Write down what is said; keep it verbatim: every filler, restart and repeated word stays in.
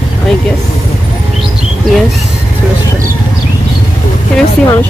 I guess. Yes, restaurant. K F C মানুষ।